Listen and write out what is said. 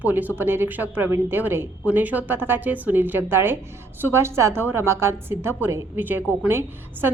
Police उपनिरीक्षक प्रवीण देवरे, गुन्हे शोध पथकाचे सुनील जगदाळे, सुभाष जाधव, रमाकांत सिद्धपुरे, विजय कोकणे.